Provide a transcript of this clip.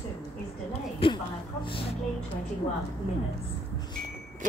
Is delayed by approximately 21 minutes.